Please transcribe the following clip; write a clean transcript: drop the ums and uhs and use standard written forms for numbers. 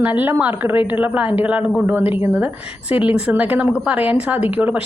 നല്ല മാർക്കറ്റ് റേറ്റുള്ള പ്ലാന്റുകളാണ് കൊണ്ടുവന്നിരിക്കുന്നത്. സീഡ്ലിങ്സ് എന്നൊക്കെ നമുക്ക് പറയാൻ സാധിക്കുകയുള്ളൂ. പക്ഷേ.